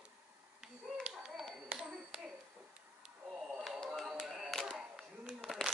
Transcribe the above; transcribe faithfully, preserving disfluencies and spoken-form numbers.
自転車で痛めつける。住民の方。